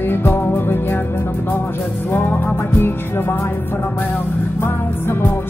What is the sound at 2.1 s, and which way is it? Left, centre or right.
Music, left.